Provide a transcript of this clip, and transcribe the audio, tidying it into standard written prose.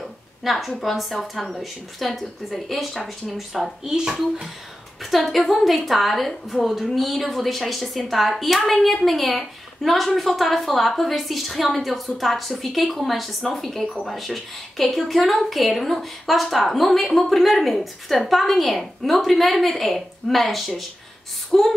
Natural Bronze Self Tan Lotion. Portanto, eu utilizei este, já vos tinha mostrado isto. Portanto, eu vou-me deitar, vou dormir, vou deixar isto assentar e amanhã de manhã nós vamos voltar a falar para ver se isto realmente deu resultados, se eu fiquei com manchas, se não fiquei com manchas, que é aquilo que eu não quero. Não, lá está, o meu primeiro medo. Portanto, para amanhã, o meu primeiro medo é manchas. Segundo